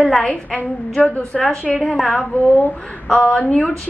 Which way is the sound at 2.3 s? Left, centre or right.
Left.